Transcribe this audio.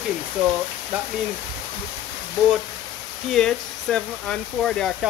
So that means both pH 7 and 4, they are